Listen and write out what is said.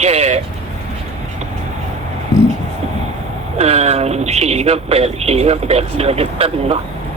แค่ 4 กับ 8 4 กับ 8 เดี๋ยวจะแป๊บนึงเนาะ